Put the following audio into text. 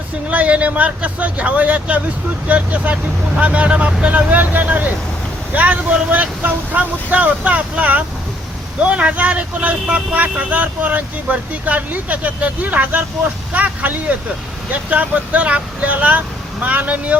नर्सिंगला NMR कसं घ्यावं याच्या विस्तृत चर्चेसाठी पुन्हा मॅडम आपल्याला वेळ देणार आहे. त्याचबरोबर एक चौथा मुद्दा होता आपला, 2019ला 5000 पोरांची भरती काढली, त्याच्यातल्या 1500 पोस्ट का खाली येतं, याच्याबद्दल आपल्याला माननीय.